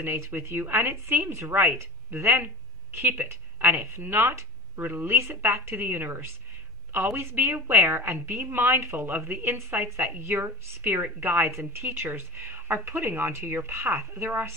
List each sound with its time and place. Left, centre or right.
0.0 s a woman's voice: right